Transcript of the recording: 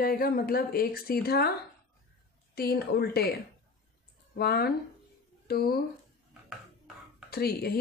जाएगा, मतलब एक सीधा तीन उल्टे, 1 2 3, यही।